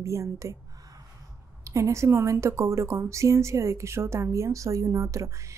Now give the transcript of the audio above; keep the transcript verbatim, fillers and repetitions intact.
Cambiante. En ese momento cobro conciencia de que yo también soy un otro.